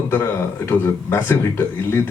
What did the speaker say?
ಒಂಥರ it was a massive hit ಇಲ್ಲಿ.